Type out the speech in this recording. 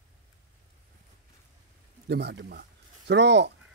ဒီမှာဆိုတော့။